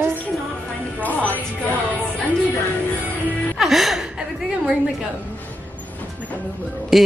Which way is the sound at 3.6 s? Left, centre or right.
Centre.